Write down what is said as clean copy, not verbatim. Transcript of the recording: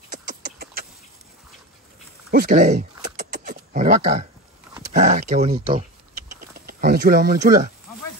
Búsquele. Vámonos, vaca. Ah, qué bonito. Vámonos, chula, vámonos, chula.